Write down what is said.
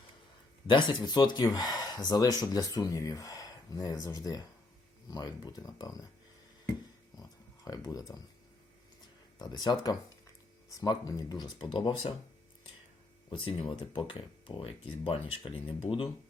10% залишу для сумнівів. Вони завжди мають бути, напевне. От, хай буде там та десятка. Смак мені дуже сподобався. Оцінювати поки по якійсь бальній шкалі не буду.